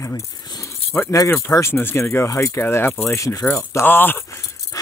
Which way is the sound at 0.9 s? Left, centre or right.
Left.